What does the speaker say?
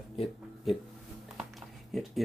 It